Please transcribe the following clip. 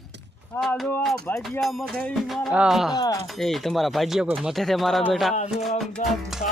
હા, જો આ ભાજીયા મથે ઈ મારા. હા, એ તમારા ભાજીયા કોઈ મથે છે મારા બેટા. હા, જો આમ.